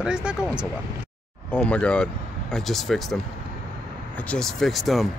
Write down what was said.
Today's not going so well. Oh my God, I just fixed him. I just fixed him.